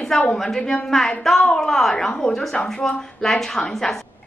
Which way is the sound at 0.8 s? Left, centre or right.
Centre.